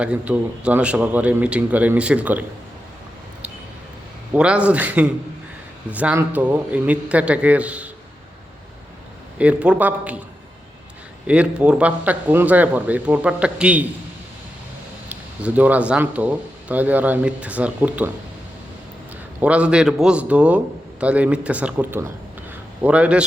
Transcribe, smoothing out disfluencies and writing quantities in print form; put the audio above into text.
কিন্তু জনসভা করে, মিটিং করে, মিছিল করে। ওরা যদি জানতো এই মিথ্যা ট্যাগের এর প্রভাব কি, এর প্রভাবটা কোন জায়গায় পড়বে, এর প্রভাবটা কী, যদি ওরা জানতো তাহলে ওরা মিথ্যাচার করতো না। ওরা যদি এটা বুঝতো তাহলে এই মিথ্যাচার করতো না। ওরা এটা।